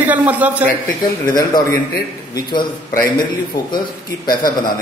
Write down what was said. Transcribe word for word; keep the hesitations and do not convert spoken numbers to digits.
मतलब sir? Practical, result oriented, which was primarily focused कि पैसा बनाने।